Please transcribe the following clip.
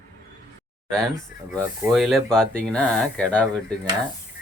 Friends, இப்போ கோயிலே பார்த்தீங்கன்னா கெடா வெட்டுங்க.